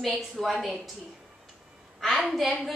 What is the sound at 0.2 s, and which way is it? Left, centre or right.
Speech, centre.